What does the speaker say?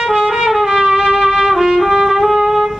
(no speech)